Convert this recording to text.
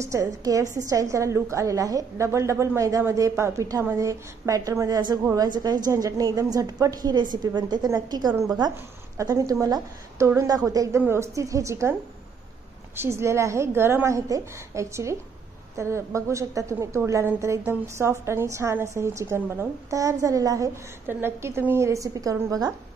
KFC style त्याला look आलेला आहे. डबल डबल मैद्यामध्ये, पिठामध्ये, बॅटरमध्ये असं घोळवायचं काही झंझट नाही, एकदम झटपट ही रेसिपी बनते, तर नक्की करून बघा. आता मी तुम्हाला तोडून दाखवते. एकदम व्यवस्थित हे चिकन शिजलेलं आहे, गरम आहे ते ॲक्च्युली. तर बघू शकता तुम्ही, तोडल्यानंतर एकदम सॉफ्ट आणि छान असं हे चिकन बनवून तयार झालेलं आहे. तर नक्की तुम्ही ही रेसिपी करून बघा.